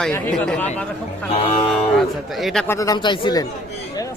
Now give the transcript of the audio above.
আচ্ছা, তো এটা কত দাম চাইছিলেন?